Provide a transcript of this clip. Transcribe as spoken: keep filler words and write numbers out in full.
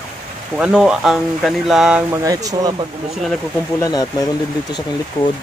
Kung ano ang kanilang mga hitsura pag doon sila nagkukumpulan at mayroon din dito sa aking likod.